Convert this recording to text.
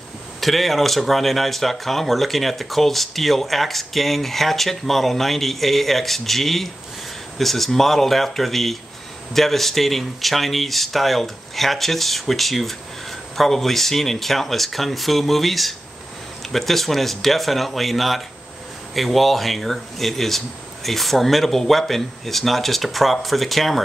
Today on OsoGrandeKnives.com, we're looking at the Cold Steel Axe Gang Hatchet Model 90 AXG. This is modeled after the devastating Chinese-styled hatchets, which you've probably seen in countless kung fu movies. But this one is definitely not a wall hanger. It is a formidable weapon. It's not just a prop for the camera.